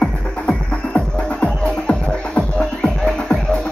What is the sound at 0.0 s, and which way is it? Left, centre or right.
Music, centre.